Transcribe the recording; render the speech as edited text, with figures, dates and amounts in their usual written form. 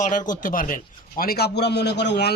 Order করতে পারবেন। অনেক আপুরা মনে করে।